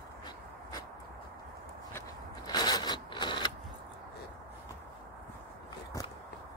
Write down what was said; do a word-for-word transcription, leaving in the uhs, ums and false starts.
(no speech)